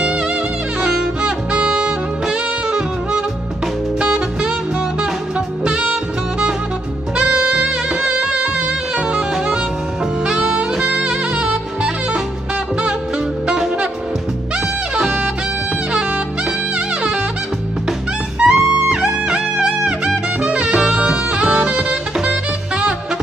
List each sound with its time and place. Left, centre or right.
0.0 s music: centre
4.0 s saxophone: centre
5.6 s saxophone: centre
7.2 s music: right
10.2 s saxophone: centre
15.0 s music: centre
18.4 s music: centre
20.4 s saxophone: centre
22.3 s music: centre